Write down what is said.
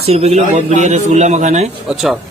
80 रुपए किलो, बहुत बढ़िया रसगुल्ला मखाना है। अच्छा।